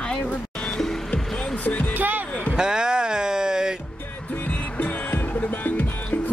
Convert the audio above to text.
Kevin. Hey.